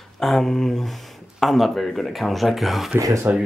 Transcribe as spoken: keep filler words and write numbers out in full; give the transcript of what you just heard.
Um, I'm not very good at Counter-Strike Go because I